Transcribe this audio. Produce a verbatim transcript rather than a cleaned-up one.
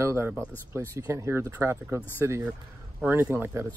Know that about this place. You can't hear the traffic of the city or, or anything like that. It's